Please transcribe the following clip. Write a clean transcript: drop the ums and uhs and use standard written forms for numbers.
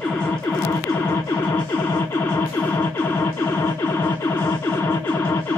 (no speech)